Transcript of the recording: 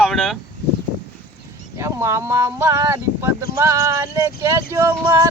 આવડે? એ મામા, મારી પદ્માને કેજો.